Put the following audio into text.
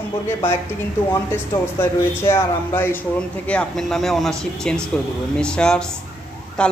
সম্পর্কে বাইকটি কিন্তু অন টেস্ট অবস্থায় রয়েছে, আর আমরা এই শোরুম থেকে আপনার নামে ওনারশিপ চেঞ্জ করে দেবো। মেসার্স।